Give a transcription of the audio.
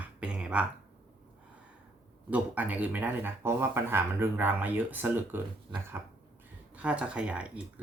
เป็นยังไงบ้าง ดูอ่านอย่างอื่นไม่ได้เลยนะ เพราะว่าปัญหามันรุงรังมาเยอะซะเหลือเกินนะครับ ถ้าจะขยายอีก